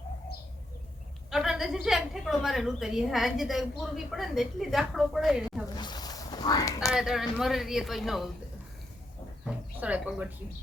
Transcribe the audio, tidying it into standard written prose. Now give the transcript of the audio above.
અટાણે તો છે ઠેકડો મારે ને ઉતરીએ. આજે તો પૂરવી પડે ને એટલી દાખલો પડે ને હવે. તાણે તાણે મરે રહીએ તોય ન સળે પગથિયું.